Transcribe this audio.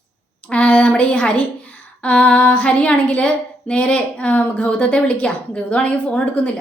നമ്മുടെ ഈ ഹരിയാണെങ്കിൽ നേരെ ഗൗതത്തെ വിളിക്കുക. ഗൗതമാണെങ്കിൽ ഫോൺ എടുക്കുന്നില്ല.